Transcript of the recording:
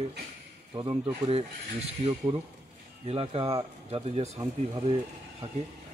তদন্ত করে নিষ্ক্রিয় করুক, এলাকা যাতে যে শান্তিভাবে থাকে।